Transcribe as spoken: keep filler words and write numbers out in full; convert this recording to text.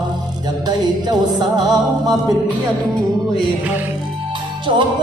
อยากได้เจ้าสาวมาเป็นเมียด้วยฮัก จบ.